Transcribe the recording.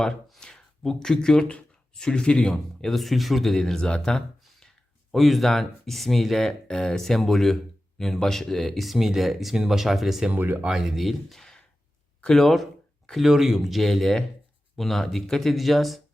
Var. Bu kükürt sülfüryum ya da sülfür de denir zaten. O yüzden ismiyle sembolünün isminin baş harfiyle sembolü aynı değil. Klor, kloryum Cl. Buna dikkat edeceğiz.